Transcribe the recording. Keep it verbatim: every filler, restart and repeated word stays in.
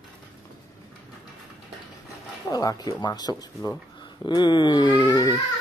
Oh, lagi masuk sebelum. Wih.